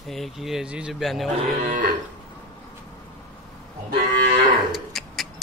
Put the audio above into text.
एक ही है जी जो ब्याने वाली है।